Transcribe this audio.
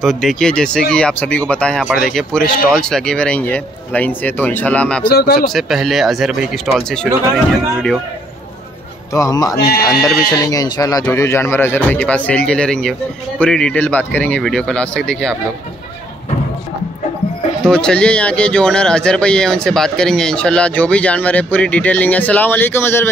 तो देखिए जैसे कि आप सभी को पता है, यहाँ पर देखिए पूरे स्टॉल्स लगे हुए रहेंगे लाइन से। तो इंशाल्लाह मैं आप सबको सबसे पहले अज़हर भाई की स्टॉल से शुरू करेंगे वीडियो। तो हम अंदर भी चलेंगे इंशाल्लाह, जो जो जानवर अज़हर भाई के पास सेल के लिए रहेंगे पूरी डिटेल बात करेंगे। वीडियो को लास्ट तक देखिए आप लोग। तो चलिए यहाँ के जो ओनर अज़हर भाई है उनसे बात करेंगे इंशाल्लाह, जो भी जानवर है पूरी डिटेल लेंगे। अस्सलाम वालेकुम अज़हर।